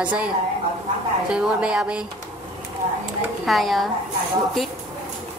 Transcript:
Dây, dây USB AB, hai bộ kit.